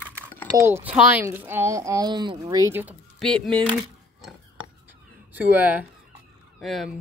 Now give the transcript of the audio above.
All the time, just on radio to Bitman. To.